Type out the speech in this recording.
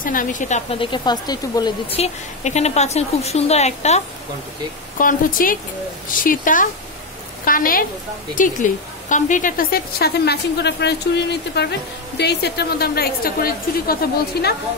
আমি সেটা আপনাদেরকে ফার্স্টে একটু বলে দিচ্ছি। এখানে পাচ্ছেন খুব সুন্দর একটা কণ্ঠচিক, সীতা, কানের টিকলি, কমপ্লিট একটা সেট, সাথে ম্যাচিং করে আপনারা চুড়ি নিতে পারবেন। তো এই সেটটার মধ্যে আমরা এক্সট্রা করে চুরির কথা বলছি না।